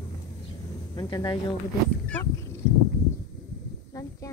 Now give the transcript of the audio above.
のんちゃん大丈夫ですか？のんちゃん。